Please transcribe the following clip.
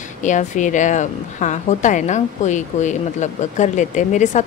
या फिर हाँ होता है ना, कोई कोई मतलब कर लेते हैं। मेरे साथ।